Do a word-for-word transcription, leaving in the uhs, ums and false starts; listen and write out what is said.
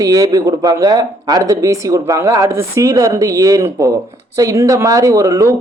AB கொடுப்பாங்க, அடுத்து PC கொடுப்பாங்க, அடுத்து சிலேருந்து ஏன்னு போகும். ஸோ இந்த மாதிரி ஒரு லூப்.